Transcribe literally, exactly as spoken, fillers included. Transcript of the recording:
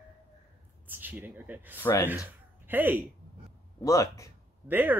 It's cheating, okay. Friend. Hey! Look! There!